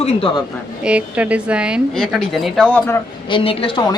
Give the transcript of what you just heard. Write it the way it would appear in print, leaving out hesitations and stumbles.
কিন্তু হবে আপনার। একটা ডিজাইন। এই একটা ডিজাইন, এটাও আপনার এই নেকলেসটা অনেক।